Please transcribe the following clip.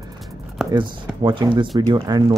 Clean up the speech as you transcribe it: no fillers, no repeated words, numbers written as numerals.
is watching this video and